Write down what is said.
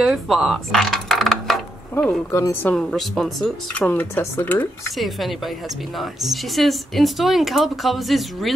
Go fast. Oh, gotten some responses from the Tesla groups. See if anybody has been nice. She says, installing caliper covers is really